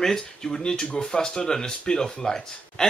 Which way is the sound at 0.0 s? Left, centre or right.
Centre.